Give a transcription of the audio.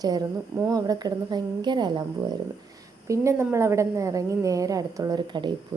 ആയിരുന്നു. അവിടെ കിടന്ന് ഭയങ്കര അലമ്പുമായിരുന്നു. പിന്നെ നമ്മൾ അവിടെ നിന്ന് ഇറങ്ങി നേരെ അടുത്തുള്ളൊരു കടയിൽ പോയി.